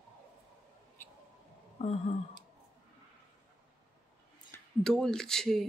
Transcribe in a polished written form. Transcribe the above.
ಹಾಂ ಹಾಂ, ದೋಲ್ಚೆ.